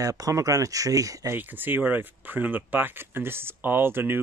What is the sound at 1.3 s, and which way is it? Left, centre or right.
Speech, right.